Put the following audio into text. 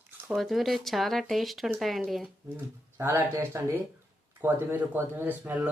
కొత్తిమీర చాలా టేస్ట్ ఉంటాయండి. చాలా టేస్ట్ అండి. కొత్తిమీర స్మెల్.